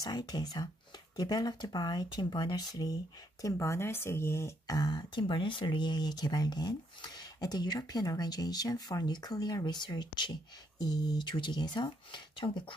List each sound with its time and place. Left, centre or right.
0.0 s speech: left
3.4 s speech: left
4.7 s speech: left
10.8 s speech: left